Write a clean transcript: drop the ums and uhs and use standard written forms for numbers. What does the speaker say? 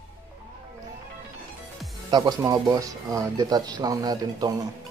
Tapos mga boss, detach lang natin tong